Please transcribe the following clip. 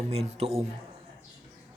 Tuum.